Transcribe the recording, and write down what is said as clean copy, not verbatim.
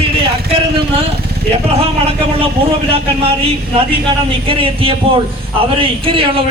അക്കരെ നിന്ന് എബ്രഹാം അടക്കമുള്ള പൂർവ്വപിതാക്കന്മാർ ഈ നദി കടന്ന് ഇക്കരെ എത്തിയപ്പോൾ അവരെ ഇക്കരെയുള്ളവർ.